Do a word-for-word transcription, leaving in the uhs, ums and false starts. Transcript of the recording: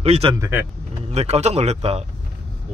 의자인데. 음, 네, 깜짝 놀랐다.